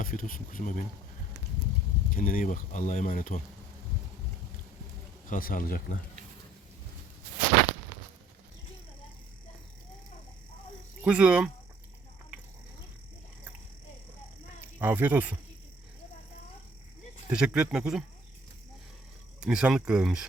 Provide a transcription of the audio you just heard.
Afiyet olsun kuzuma benim. Kendine iyi bak. Allah'a emanet ol. Kal sağlıcakla. Kuzum. Afiyet olsun. Teşekkür etme kuzum. İnsanlık görevimiz.